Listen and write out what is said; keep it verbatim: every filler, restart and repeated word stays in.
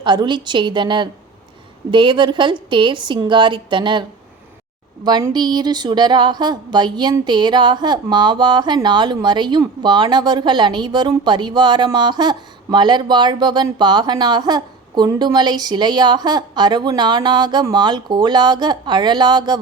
அருளிச் செய்தனர். தேவர்கள் தேர் சிங்காரித்தனர். வண்டியிரு சுடராக வையந் தேராக மாவாக நாலு மறையும் வானவர்க ளனைவரும் பரிவாரமாக மலர் வாழ்பவன் பாகனாகக் கொண்டுமலைச் சிலையாக அரவு நாணாக மால் கோலாக அழலாக.